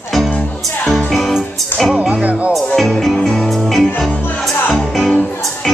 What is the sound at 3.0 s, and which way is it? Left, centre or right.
Music, centre.